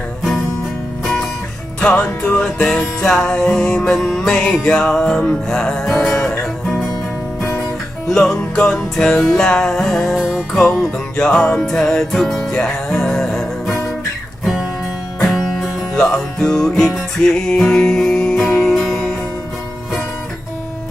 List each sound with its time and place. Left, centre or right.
0.2 s music: centre
1.8 s music: centre
8.0 s music: centre
16.0 s music: centre